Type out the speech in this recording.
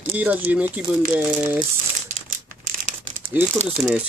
いいラジ夢気分です。ですね、